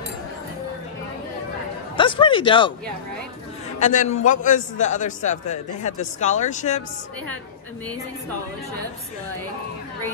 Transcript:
That's pretty dope. Yeah, right? And then what was the other stuff that they had? The scholarships? They had amazing scholarships like